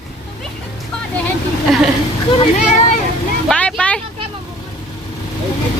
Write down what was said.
ไปไป